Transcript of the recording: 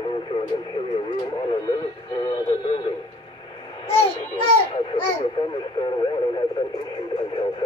Move to an interior room on the lowest floor of a building. A severe thunderstorm warning has been issued until